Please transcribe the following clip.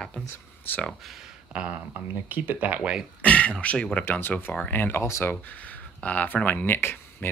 Happens. So I'm gonna keep it that way, and I'll show you what I've done so far. And also, a friend of mine, Nick, made